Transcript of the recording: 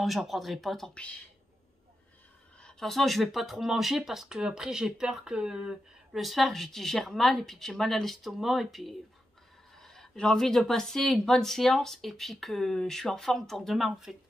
J'en prendrai pas, tant pis. De toute façon, je vais pas trop manger parce que après j'ai peur que le soir je digère mal et puis que j'ai mal à l'estomac et puis j'ai envie de passer une bonne séance et puis que je suis en forme pour demain en fait.